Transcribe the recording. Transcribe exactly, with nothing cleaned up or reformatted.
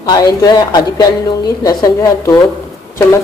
Oil जो है आधी प्याली लूँगी, लहसुन जो है दो चम्मच।